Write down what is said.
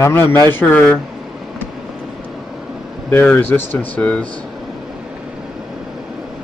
I'm going to measure their resistances.